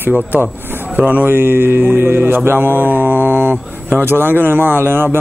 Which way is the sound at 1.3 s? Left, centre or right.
Right.